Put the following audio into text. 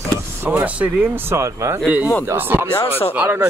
I want to see the inside, man. Yeah, come on. I don't know.